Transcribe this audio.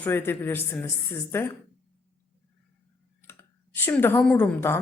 Edebilirsiniz siz de. Şimdi hamurumdan